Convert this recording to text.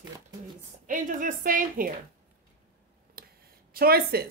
Here, please. Angels are saying here, choices.